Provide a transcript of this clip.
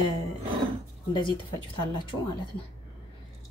እንደዚህ ትፈጩታላችሁ ማለት ነው።